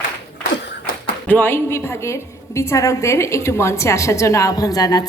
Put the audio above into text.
Drawing বিভাগের বিচারকদের একটু মঞ্চে আসার জন্য আহ্বান জানাচ্ছি।